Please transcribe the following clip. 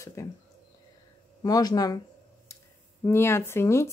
Можно не оценить.